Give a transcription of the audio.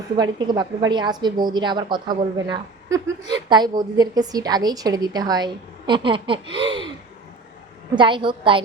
শ্বশুরবাড়ি থেকে বাপের বাড়ি আসবে, বৌদিরা আবার কথা বলবে না, তাই বৌদিদেরকে সিট আগেই ছেড়ে দিতে হয়। যাই হোক, তাই।